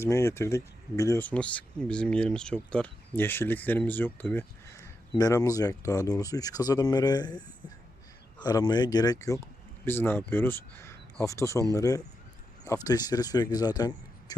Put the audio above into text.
Gezmeye getirdik. Biliyorsunuz bizim yerimiz çok dar. Yeşilliklerimiz yok tabi. Meramız yok daha doğrusu. 3 kasada mera aramaya gerek yok. Biz ne yapıyoruz? Hafta sonları, hafta içleri sürekli zaten.